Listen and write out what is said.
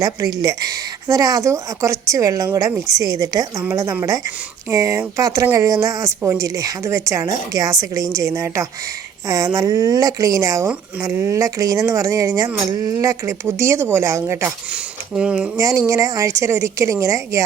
Frill. അന്നേരം അത് കുറച്ച് വെള്ളം കൂടെ മിക്സ് ചെയ്തിട്ട് നമ്മൾ നമ്മുടെ പാത്രം കഴുകുന്ന ആ സ്പോഞ്ചില്ലേ, അത് വെച്ചാണ് ഗ്യാസ് ക്ലീൻ ചെയ്യുന്നത് കേട്ടോ. നല്ല ക്ലീനാകും. നല്ല ക്ലീനെന്ന് പറഞ്ഞു കഴിഞ്ഞാൽ നല്ല പുതിയതുപോലെ ആകും കേട്ടോ. ഞാനിങ്ങനെ ആഴ്ചയിൽ ഒരിക്കലിങ്ങനെ.